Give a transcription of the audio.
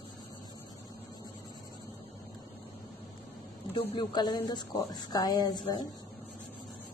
Do blue color in the sky as well.